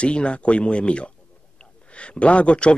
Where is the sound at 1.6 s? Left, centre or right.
Left.